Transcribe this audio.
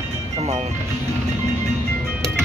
Come on.